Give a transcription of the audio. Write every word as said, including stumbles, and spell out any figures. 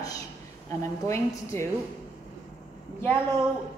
And I'm going to do yellow.